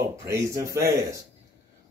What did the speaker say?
Praise and fast.